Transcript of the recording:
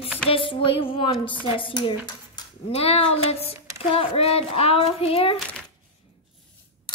It's just wave 1 says here. Now let's cut red out of here.